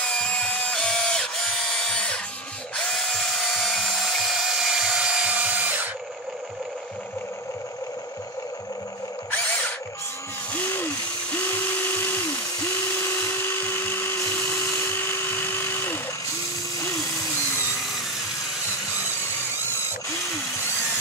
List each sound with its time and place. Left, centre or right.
0.0 s tools: centre; by 5.9 s right
10.5 s a sound: left
11.3 s electric toothbrush: left
13.0 s dental drill: left